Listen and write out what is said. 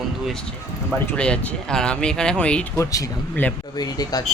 বন্ধু এসছে, বাড়ি চলে যাচ্ছে। আর আমি এখানে এখন এডিট করছিলাম, ল্যাপটপে এডিটে কাজ।